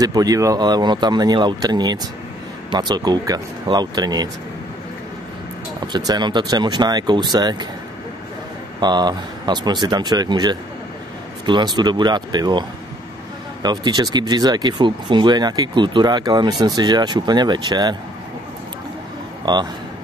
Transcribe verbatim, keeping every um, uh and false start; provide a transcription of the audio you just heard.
Podíval, ale ono tam není lautr nic, na co koukat, lautr nic. A přece jenom ta Třemošná je kousek a aspoň si tam člověk může v tuhle tu dobu dát pivo. Jo, v té České Bříze taky funguje nějaký kulturák, ale myslím si, že až úplně večer. A